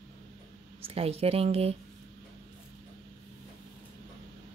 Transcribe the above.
सिलाई करेंगे।